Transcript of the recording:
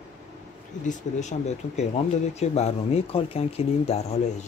توی display ش هم بهتون پیغام داده که برنامه Caulk and Clean در حال.